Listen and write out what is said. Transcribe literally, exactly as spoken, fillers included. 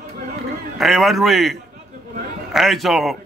Iván Ruiz. Eso.